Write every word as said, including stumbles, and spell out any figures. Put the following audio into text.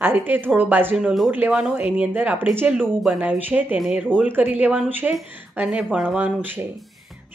આ રીતે થોડો બાજરીનો લોટ લેવાનો, એની અંદર આપણે જે લુવું બનાવ્યું છે તેને રોલ કરી લેવાનું છે અને વણવાનું છે.